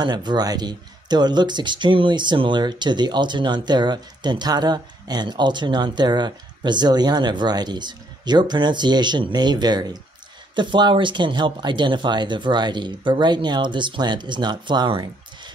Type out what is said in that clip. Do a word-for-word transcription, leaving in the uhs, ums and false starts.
Variety, though it looks extremely similar to the Alternanthera dentata and Alternanthera brasiliana varieties. Your pronunciation may vary. The flowers can help identify the variety, but right now this plant is not flowering.